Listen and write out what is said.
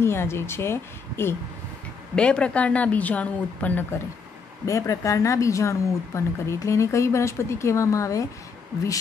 જે છે એ બે પ્રકારના બીજાણુઓ ઉત્પન્ન કરે, બે પ્રકારના બીજાણુઓ ઉત્પન્ન કરે, એટલે એને કઈ વનસ્પતિ કહેવામાં આવે?